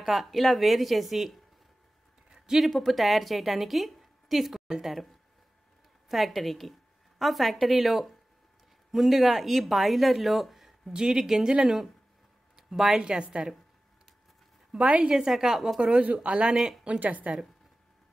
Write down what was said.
ఇలా వేరు చేసి జీడిపప్పు తయారు చేయటానికి తీసుకువెళ్తారు ఫ్యాక్టరీకి. ఆ ఫ్యాక్టరీలో ముందుగా ఈ బాయిలర్లో జీడి గింజలను బాయిల్ చేస్తారు. బాయిల్ చేశాక ఒకరోజు అలానే ఉంచేస్తారు.